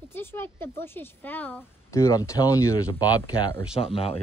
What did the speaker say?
It's just like the bushes fell. Dude, I'm telling you, there's a bobcat or something out here.